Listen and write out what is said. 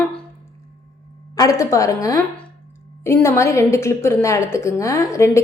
அடுத்து பாருங்கள், இந்த மாதிரி 2 கிளிப் இருந்தால் எடுத்துக்குங்க. 2.